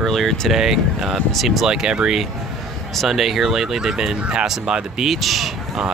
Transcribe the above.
Earlier today, it seems like every Sunday here lately they've been passing by the beach.